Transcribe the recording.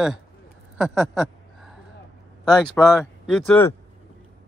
Thanks, bro. You too.